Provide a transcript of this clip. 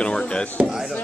Gonna work, guys.